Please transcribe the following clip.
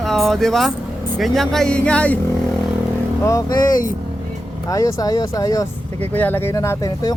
Oh, di ba? Ganyan kaingay. Okay. Ayos, ayos, ayos. Sige kuya, lagay na natin. Ito yung